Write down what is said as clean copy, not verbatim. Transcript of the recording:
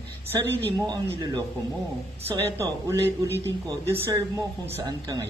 Sarili mo ang niloloko mo. So eto, ulitin ko, deserve mo kung saan ka ngayon.